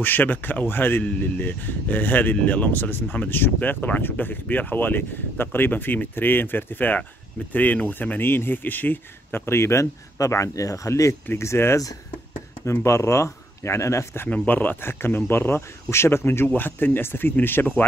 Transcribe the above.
الشبكة أو هذه اللهم صل على سيدنا محمد الشباك. طبعا شباك كبير حوالي تقريبا في مترين في ارتفاع 2.80 متر هيك إشي تقريبا. طبعا خليت القزاز من برا، يعني أنا افتح من برا، اتحكم من برا، والشبك من جوا حتى اني استفيد من الشبك.